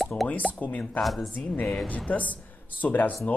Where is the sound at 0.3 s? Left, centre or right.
Left.